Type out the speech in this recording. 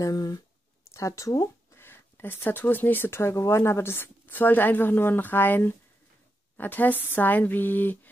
Tattoo. Das Tattoo ist nicht so toll geworden, aber das sollte einfach nur ein reiner Test sein, wie